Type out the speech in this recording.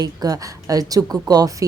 Like chukku coffee.